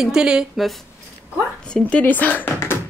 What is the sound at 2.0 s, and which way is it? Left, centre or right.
Speech, left.